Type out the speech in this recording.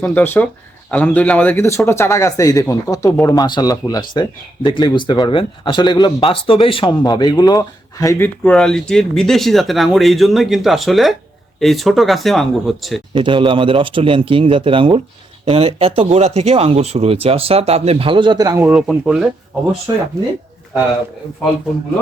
দেখুন দর্শক, আলহামদুলিল্লাহ আমাদের কিন্তু ছোট চারা গাছে এই দেখুন কত বড় মাশাআল্লাহ ফুল আসছে, দেখলেই বুঝতে পারবেন। আসলে এগুলো বাস্তবেই সম্ভব। এগুলো হাইব্রিড কোয়ালিটির বিদেশি জাতের আঙুর, এই জন্যই কিন্তু আসলে এই ছোট গাছেও আঙ্গুর হচ্ছে। এটা হলো আমাদের অস্ট্রেলিয়ান কিং জাতের আঙ্গুর। এখানে এত গোড়া থেকেও আঙ্গুর শুরু হয়েছে। অর্থাৎ আপনি ভালো জাতের আঙ্গুর রোপণ করলে অবশ্যই আপনি ফল ফুলগুলো।